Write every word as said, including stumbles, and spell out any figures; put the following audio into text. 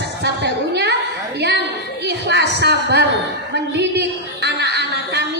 T U-nya yang ikhlas sabar mendidik anak-anak kami.